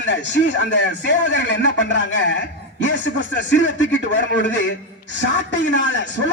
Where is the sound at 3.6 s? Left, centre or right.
Left.